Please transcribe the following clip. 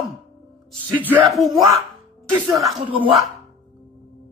Si Dieu est pour moi, qui sera contre moi?